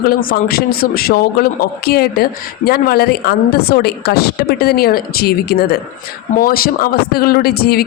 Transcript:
ഫങ്ഷൻസും ഷോകളും ഒക്കെയായിട്ട് ഞാൻ വളരെ അന്തസ്സോടെ കഷ്ടപ്പെട്ട് തന്നെയാണ് ജീവിക്കുന്നത്. മോശം അവസ്ഥകളിലൂടെ.